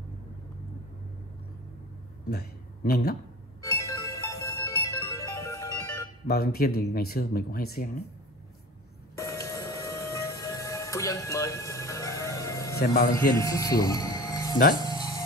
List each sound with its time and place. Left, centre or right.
2.2 s a man's voice: left
3.7 s music: centre
6.2 s speech: left
9.2 s music: centre
12.7 s a man's voice: left
13.3 s speech: centre
14.8 s music: centre